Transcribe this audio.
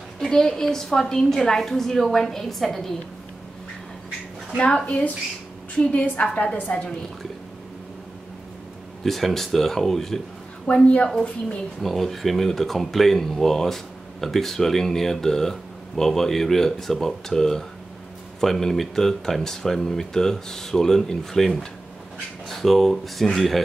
Today is 14 July 2018, Saturday. Now is 3 days after the surgery. Okay. This hamster, how old is it? 1 year old female. 1 old female. The complaint was a big swelling near the vulva area. It's about 5 millimeter times 5 millimeter, swollen, inflamed. So since it has